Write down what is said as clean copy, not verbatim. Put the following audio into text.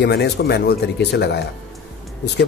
मैंने इसको मैनुअल तरीके से लगाया। उसके।